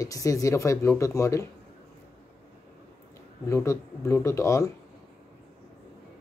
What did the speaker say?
HC05 Bluetooth module, Bluetooth on.